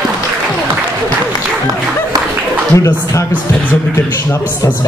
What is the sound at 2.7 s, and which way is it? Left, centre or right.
Speech, left.